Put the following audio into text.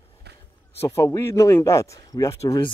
So for we knowing that, we have to resist.